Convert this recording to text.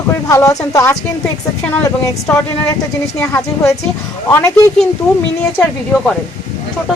করি ভালো আছেন। তো আজ কিন্তু এক্সেপশনাল এবং এক্সট্রাঅর্ডিনারি একটা জিনিস নিয়ে হাজির হয়েছি। অনেকেই কিন্তু মিনিয়েচার ভিডিও করেন, ছোট।